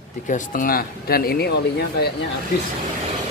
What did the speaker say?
3,5. Dan ini olinya kayaknya habis.